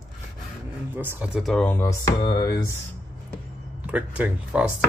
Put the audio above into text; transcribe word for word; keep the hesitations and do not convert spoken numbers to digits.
Just cut it around our size. Quick thing, fast.